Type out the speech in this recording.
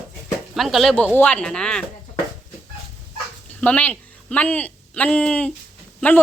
มันก็เลยบ่อ้วนน่ะนะ บ่แม่น มันบ่